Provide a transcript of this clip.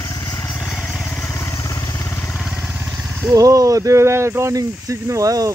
ओहो, त्यो टर्निङ सिक्नुभयो।